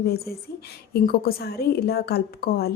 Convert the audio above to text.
వేసేసి ఇంకొకసారి ఇలా కలుపుకోవాలి.